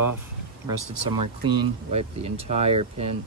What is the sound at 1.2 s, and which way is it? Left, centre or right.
Speech, right.